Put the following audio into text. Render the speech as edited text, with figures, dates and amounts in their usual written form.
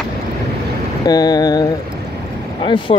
I